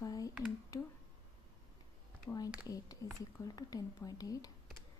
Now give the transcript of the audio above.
5 into 0.8 is equal to 10.8.